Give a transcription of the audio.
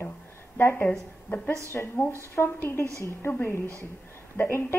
That is, the piston moves from TDC to BDC. The intake